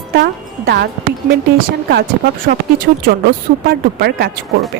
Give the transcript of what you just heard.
দাগ, পিগমেন্টেশন, কালচে ভাব সব কিছুর জন্য সুপার ডুপার কাজ করবে।